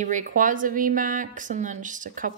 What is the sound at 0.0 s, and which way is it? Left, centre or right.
Speech, centre.